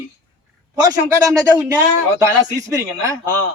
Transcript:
ফসম কাটা আমরা দেখুন না। ও দাদা স্প্রিং না? হ্যাঁ।